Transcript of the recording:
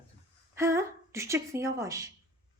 Ha? Düşeceksin yavaş.